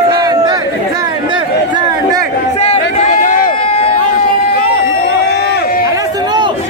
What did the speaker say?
अरे सुनो।